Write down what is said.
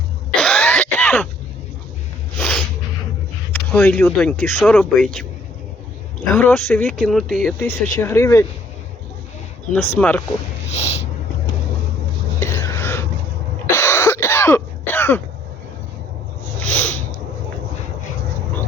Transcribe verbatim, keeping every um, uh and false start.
Ой, людоньки, що робить? Гроші викинути є тисяча гривень на смарку.